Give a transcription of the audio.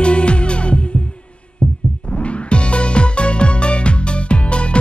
(no speech)